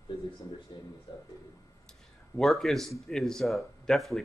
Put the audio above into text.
Physics understanding is outdated? Work is definitely.